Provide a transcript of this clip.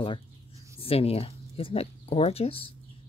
Zinnia. Isn't that gorgeous?